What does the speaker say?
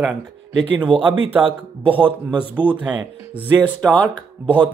Krank, लेकिन वो अभी तक बहुत मजबूत हैं। Sehr stark, बहुत।